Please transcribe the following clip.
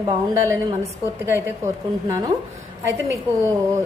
బాగుండాలని మనస్ఫూర్తిగా అయితే కోరుకుంటున్నాను. అయితే మీకు